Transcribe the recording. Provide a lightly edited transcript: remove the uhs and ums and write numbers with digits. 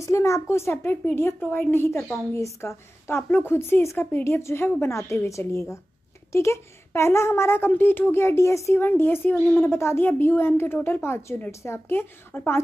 इसलिए मैं आपको separate PDF provide नहीं कर पाऊंगी इसका, तो आप लोग खुद से इसका PDF जो है वो बनाते हुए चलिएगा, ठीक है। पहला हमारा कंप्लीट हो गया DSC 1। DSC 1 में मैंने बता दिया BOM के टोटल 5 यूनिट्स है आपके, और 5।